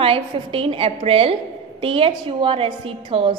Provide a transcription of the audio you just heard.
5 15 April, THURSE Thursday.